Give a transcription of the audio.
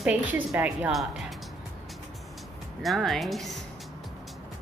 Spacious backyard. Nice.